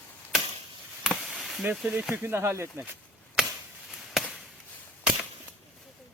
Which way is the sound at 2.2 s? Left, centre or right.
Right.